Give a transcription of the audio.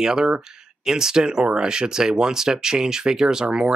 The other instant, or I should say one-step change figures are more